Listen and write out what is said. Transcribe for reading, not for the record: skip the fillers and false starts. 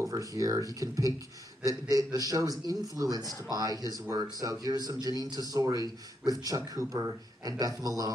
Over here, he can pick the show's influenced by his work. So here's some Janine Tesori with Chuck Cooper and Beth Malone.